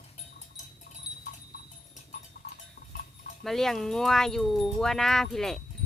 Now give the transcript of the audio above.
มาเลี้ยงงัวอยู่หัวหน้าพี่แหละ